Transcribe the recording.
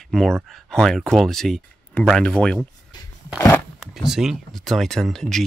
more higher quality brand of oil. You can see the Titan G.